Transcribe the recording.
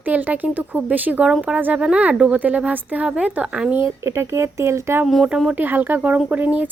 তেলটা কিন্তু খুব বেশি গরম করা যাবে না, আর ডুবো তেলে ভাজতে হবে। তো আমি এটাকে তেলটা মোটামুটি হালকা গরম করে নিয়েছি।